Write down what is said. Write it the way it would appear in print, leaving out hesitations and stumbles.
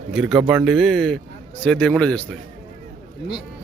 గిరిక బండివి సేద్యం కూడా చేస్తాయి.